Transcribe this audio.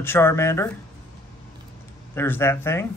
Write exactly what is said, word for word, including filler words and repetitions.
Charmander. There's that thing.